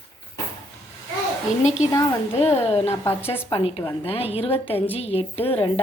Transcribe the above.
இன்றைக்கி தான் வந்து நான் பர்ச்சேஸ் பண்ணிட்டு வந்தேன். 25/8.